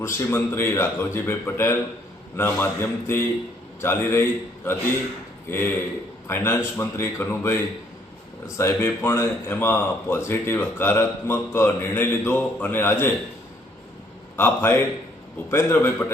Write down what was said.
કૃષિ મંત્રી રાઘવજીભાઈ પટેલના માધ્યમથી ચાલી રહી હતી. એ ફાઇનાન્સ મંત્રી કનુભાઈ સાહેબે પણ એમાં પોઝિટિવ, હકારાત્મક નિર્ણય લીધો અને આજે આ ફાઇલ ભૂપેન્દ્રભાઈ પટેલ.